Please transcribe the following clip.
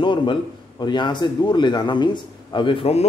Normal, और यहाँ से दूर ले जाना means away from.